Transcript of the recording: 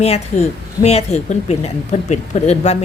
แม่ถืกเพิ่นเอิ้นว่า